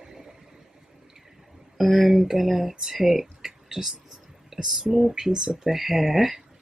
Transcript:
I'm gonna take just a small piece of the hair.